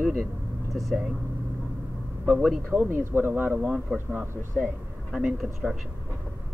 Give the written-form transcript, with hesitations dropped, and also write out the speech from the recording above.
Alluded to say, but what he told me is what a lot of law enforcement officers say. I'm in construction.